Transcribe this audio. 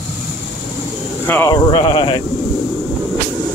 All right.